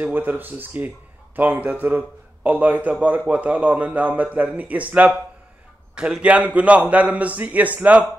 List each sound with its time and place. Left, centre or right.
0.0 s a man's voice: right